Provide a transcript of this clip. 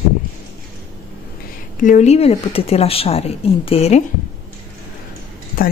Le olive le potete lasciare intere,